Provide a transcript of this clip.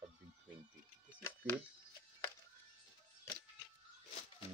B20. This is good.